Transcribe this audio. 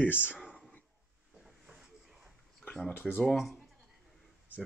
Kleiner Tresor. Sehr